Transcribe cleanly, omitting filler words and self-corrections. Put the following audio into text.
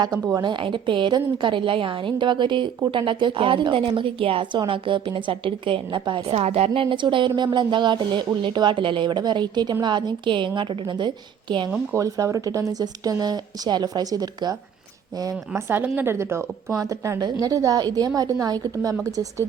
ഉണ്ടാക്കാൻ പോവാണ്. അതിന്റെ പേരൊന്നും എനിക്കറിയില്ല. ഞാൻ എന്റെ വക ഒരു കൂട്ടുണ്ടാക്കി. ആദ്യം തന്നെ നമുക്ക് ഗ്യാസ് ഓണാക്കുക, പിന്നെ ചട്ടി എടുക്കുക, എണ്ണ പാരുക. സാധാരണ എണ്ണ ചൂടായി വരുമ്പോൾ നമ്മൾ എന്താ കാട്ടല്, ഉള്ളിട്ട് വാട്ടലല്ലേ. ഇവിടെ വെറൈറ്റി ആയിട്ട് നമ്മൾ ആദ്യം കേങ്ങാട്ടിടുന്നത്. കേങ്ങും കോളിഫ്ലവർ ഇട്ടിട്ടൊന്ന് ജസ്റ്റ് ഒന്ന് ഷാലോ ഫ്രൈ ചെയ്തെടുക്കുക. മസാല ഒന്നും ഇടരുത് കേട്ടോ, ഉപ്പ് മാത്രം ഇട്ടാണ്ട്. എന്നിട്ട് ഇതാ ഇതേമാതിരി നായി കിട്ടുമ്പോൾ നമുക്ക് ജസ്റ്റ്